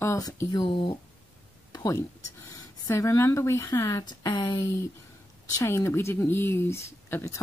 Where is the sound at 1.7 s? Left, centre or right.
Left.